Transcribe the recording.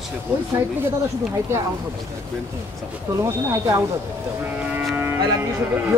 ওই সাইড থেকে দাদা শুধু হাইটে আউট হবে, স্লো মোশনে হাইটে আউট হবে।